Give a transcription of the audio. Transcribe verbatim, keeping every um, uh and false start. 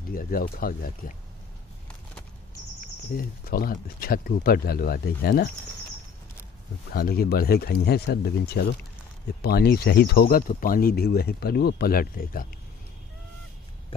दिया, जाओ खाओ जाके। ये थोड़ा छत के ऊपर डलवा दी है ना, खाने के बढ़े खाई हैं सब, लेकिन चलो ये पानी सहित होगा तो पानी भी वहीं पर वो पलट देगा।